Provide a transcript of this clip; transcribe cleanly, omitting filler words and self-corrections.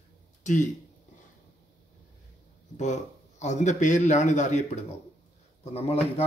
Tea. അപ്പോൾ അതിന്റെ പേരിലാണ് ഇത് അറിയപ്പെടുന്നത്. അപ്പോൾ നമ്മൾ ഇതാണ്.